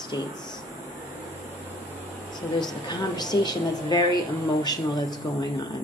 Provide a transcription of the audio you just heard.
States. So there's a conversation that's very emotional that's going on.